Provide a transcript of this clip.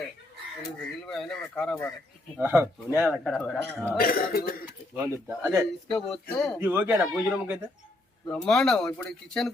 నీళ్ళు అయినా కూడా ఖరాబారే. బాగుంది. అదే. ఇసుక పోతే. ఇది ఓకేనా పూజ రూమ్కి అయితే? బ్రహ్మాండం. ఇప్పుడు కిచెన్.